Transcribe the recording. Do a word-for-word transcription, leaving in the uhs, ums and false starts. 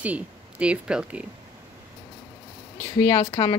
C. Dav Pilkey. Treehouse Comics.